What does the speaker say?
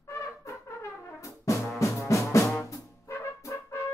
(no speech)